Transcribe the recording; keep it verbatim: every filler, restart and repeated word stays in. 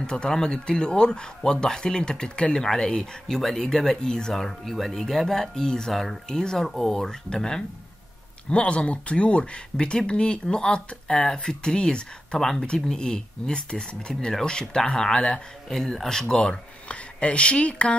انت طالما جبت لي or وضحت لي انت بتتكلم على إيه، يبقى الإجابة either، يبقى الإجابة either، either or، تمام. معظم الطيور بتبني نقط آه، في ال trees، طبعا بتبني إيه؟ nests، بتبني العش بتاعها على الأشجار. She.